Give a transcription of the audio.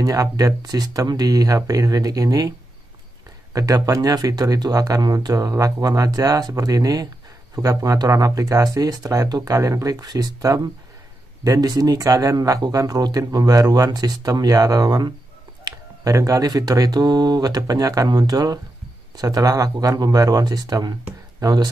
Update sistem di HP Infinix ini, kedepannya fitur itu akan muncul. Lakukan aja seperti ini, buka pengaturan aplikasi, setelah itu kalian klik sistem, dan di sini kalian lakukan rutin pembaruan sistem ya teman-teman. Barangkali fitur itu kedepannya akan muncul setelah lakukan pembaruan sistem. Nah, untuk